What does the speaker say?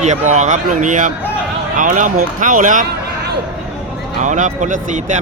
เหยียบออกครับลูกนี้ครับ เอาแล้ว6 เท่าแล้วครับ เอาแล้วคนละ4 แต้ม.